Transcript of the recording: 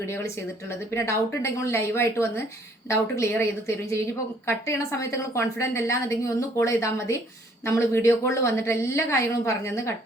വീഡിയോകൾ ചെയ്തിട്ടുള്ളത്. പിന്നെ ഡൗട്ട് ഉണ്ടെങ്കിൽ ലൈവായിട്ട് വന്ന് ഡൗട്ട് ക്ലിയർ ചെയ്ത് തരും ചെയ്യും. ഇനിയിപ്പോൾ കട്ട് ചെയ്യണ സമയത്ത് നിങ്ങൾ കോൺഫിഡൻ്റ് അല്ലാന്നുണ്ടെങ്കിൽ ഒന്ന് കോൾ ചെയ്താൽ മതി. നമ്മൾ വീഡിയോ കോളിൽ വന്നിട്ട് എല്ലാ കാര്യങ്ങളും പറഞ്ഞെന്ന് കട്ട്.